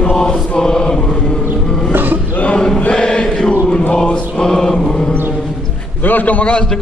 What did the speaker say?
Nostru pământ, în vechiul nostru pământ. Dragi camarazi de